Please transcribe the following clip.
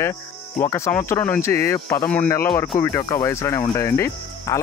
1 సంవత్సరం నుంచి 13 నెలల వరకు వీటి యొక్క వయసులోనే ఉంటాయండి.